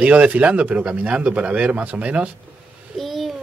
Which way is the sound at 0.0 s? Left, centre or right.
Right.